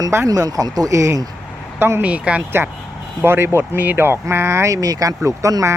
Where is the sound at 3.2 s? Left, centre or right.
Right.